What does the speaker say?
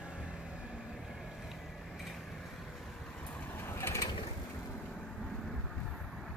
(no speech)